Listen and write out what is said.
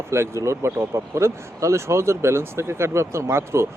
flexi load বা top up করেন, তাহলে সহজের ব্যালেন্স থেকে কাটবে আপনার মাত্র